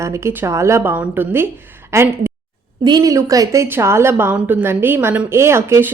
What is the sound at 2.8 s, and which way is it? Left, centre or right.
Speech, right.